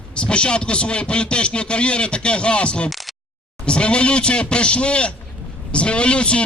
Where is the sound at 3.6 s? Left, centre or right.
Left.